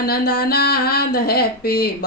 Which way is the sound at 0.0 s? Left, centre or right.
Left.